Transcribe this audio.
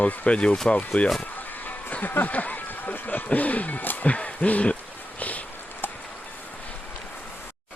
Велосипеді упав в ту яму.